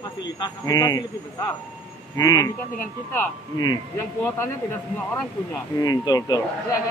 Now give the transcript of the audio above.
Fasilitas aplikasi lebih besar dibandingkan dengan kita yang kuotanya tidak semua orang punya. Betul, betul.